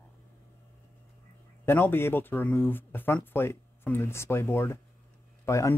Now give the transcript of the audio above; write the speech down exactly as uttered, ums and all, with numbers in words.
Then I'll be able to remove the front plate from the display board by